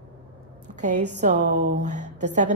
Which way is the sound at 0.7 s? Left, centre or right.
Right.